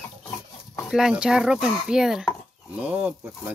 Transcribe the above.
Planchar ropa en piedra. No, pues.